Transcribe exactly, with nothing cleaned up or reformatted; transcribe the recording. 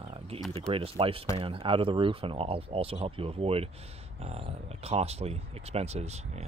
Uh, get you the greatest lifespan out of the roof, and will also help you avoid uh, costly expenses.